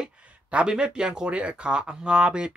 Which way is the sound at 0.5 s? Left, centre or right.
Right.